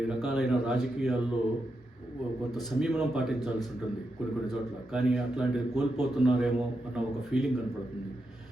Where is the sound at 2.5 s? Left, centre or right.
Centre.